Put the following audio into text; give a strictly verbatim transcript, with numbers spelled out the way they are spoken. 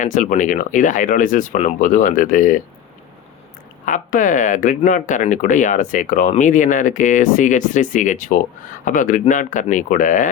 Cancel பண்ணிக்கணும். இதை hydrolysis பண்ணும்போது வந்தது. அப்போ கிரிக்னார்ட் காரணி கூட யாரை சேர்க்குறோம்? மீதி என்ன இருக்குது? CH three CHO. அப்போ கிரிக்னார்ட் காரணி கூட.